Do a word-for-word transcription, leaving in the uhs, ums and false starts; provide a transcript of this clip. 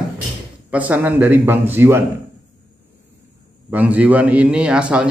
Pesanan dari Bang Ziwan. Bang Ziwan ini asalnya